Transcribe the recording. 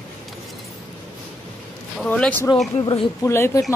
Rolex bro, OP bro, ఇప్పుడు live పెట్టిన.